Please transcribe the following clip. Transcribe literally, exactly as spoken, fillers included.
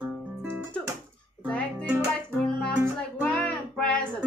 Two. Acting like grown ups like one present.